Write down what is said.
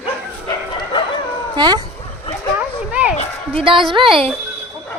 হ্যাঁ, দিদা আসবে?